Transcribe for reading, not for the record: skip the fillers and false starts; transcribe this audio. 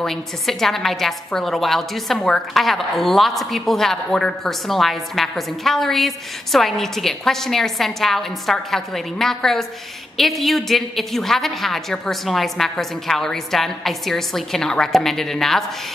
Going to sit down at my desk for a little while, do some work. I have lots of people who have ordered personalized macros and calories, so I need to get questionnaires sent out and start calculating macros. If you haven't had your personalized macros and calories done, I seriously cannot recommend it enough.